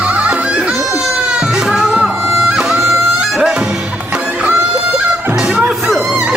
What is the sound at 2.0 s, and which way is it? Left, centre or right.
Music, centre.